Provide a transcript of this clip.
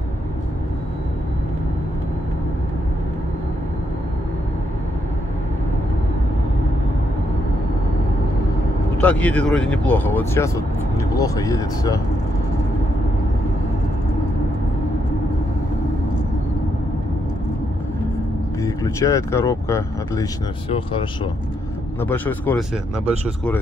Ну так едет вроде неплохо. Вот сейчас вот неплохо едет все. Переключает коробка, отлично, все хорошо. На большой скорости.